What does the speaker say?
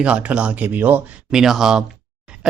ကထွက်လာခဲ့ပြီးတော့မီနာဟာ